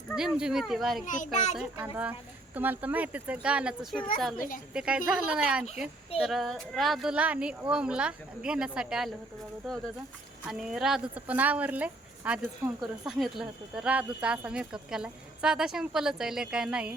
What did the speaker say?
जिमजिम येते, बारीक टिपका येतोय. आता तुम्हाला तर माहितीच आहे, गाण्याचं शूट चालू आहे, ते काय झालं नाही आणखी. तर राधूला आणि ओमला घेण्यासाठी आलो होतो बाबा दोघं जण. आणि राधूचं पण आवरलंय, आधीच फोन करून सांगितलं होतं. तर राधूचा असा मेकअप केलाय, साधा सिंपलच आहे, लय काय नाही.